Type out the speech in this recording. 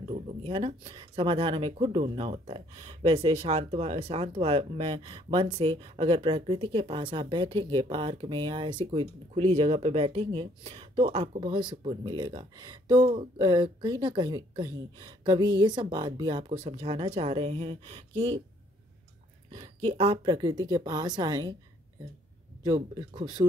ढूंढूंगी, है ना। समाधान हमें खुद ढूंढना होता है। वैसे शांत मैं मन से अगर प्रकृति के पास आप बैठेंगे, पार्क में या ऐसी कोई खुली जगह पे बैठेंगे, तो आपको बहुत सुकून मिलेगा। तो कहीं ना कहीं कभी ये सब बात भी आपको समझाना चाह रहे हैं कि आप प्रकृति के पास आएँ, जो खूबसूरत।